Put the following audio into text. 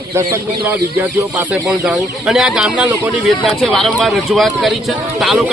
દર્શક મિત્રો, આ વિદ્યાર્થીઓ પાસે પણ જાણ્યું અને આ ગામના લોકોની વેદના છે. વારંવાર રજૂઆત કરી છે તાલુકા.